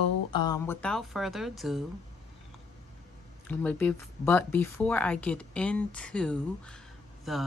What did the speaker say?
Without further ado, but before I get into the